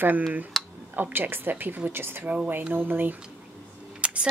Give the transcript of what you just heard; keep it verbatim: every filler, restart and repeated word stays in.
From objects that people would just throw away normally. So.